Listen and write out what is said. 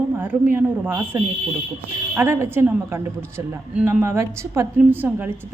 அருமையான ஒரு வாசனையை கொடுக்கும். அதை வச்சு நம்ம கண்டுபிடிச்சிடலாம். நம்ம வச்சு 10 நிமிஷம் கழித்து.